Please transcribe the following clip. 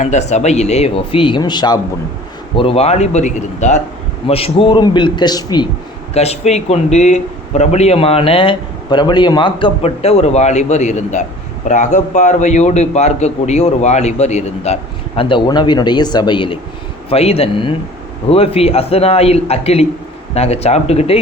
அந்த சபையிலே வஃபீஹிம் ஷாபுன், ஒரு வாலிபர் இருந்தார். மஷ்ஹூரும் பில் கஷ்ஃபி, கஷ்ஃபை கொண்டு பிரபலியமாக்கப்பட்ட ஒரு வாலிபர் இருந்தார். ஒரு அகப்பார்வையோடு பார்க்கக்கூடிய ஒரு வாலிபர் இருந்தார் அந்த உணவினுடைய சபையிலே. ஃபைதன் ஹுவஃபி அஸ்னாயில் அக்கிலி, நாங்கள் சாப்பிட்டுக்கிட்டே